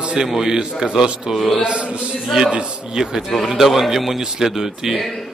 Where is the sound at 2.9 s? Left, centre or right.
Right.